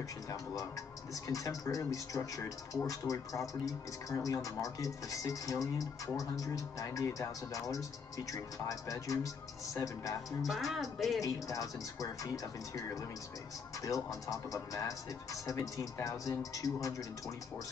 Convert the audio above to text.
Down below. This contemporarily structured four-story property is currently on the market for $6,498,000, featuring 5 bedrooms, 7 bathrooms, 5 bedrooms, 8,000 square feet of interior living space, built on top of a massive 17,224